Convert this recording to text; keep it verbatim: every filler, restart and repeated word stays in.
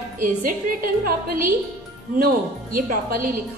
Is it written properly? No, ये properly लिखा।